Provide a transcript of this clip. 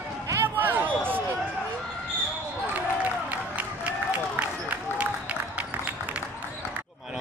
And one. Oh, shit.